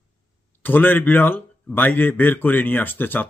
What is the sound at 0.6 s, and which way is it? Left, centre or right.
Speech, left.